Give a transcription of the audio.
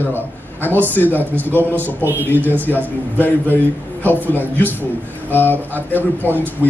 General. I must say that Mr. Governor's support to the agency has been very, very helpful and useful. At every point we